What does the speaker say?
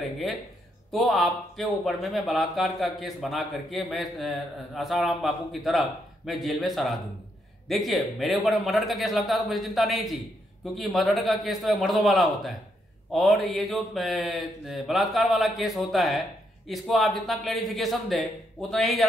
करेंगे तो आपके ऊपर में मैं बलात्कार का केस बना करके मैं आसाराम बापू की तरह मैं जेल में सड़ा दूंगी। देखिए, मेरे ऊपर मर्डर का केस लगता तो मुझे चिंता नहीं थी, क्योंकि मर्डर का केस तो मर्दों वाला होता है और ये जो बलात्कार वाला केस होता है इसको आप जितना क्लैरिफिकेशन दें उतना ही।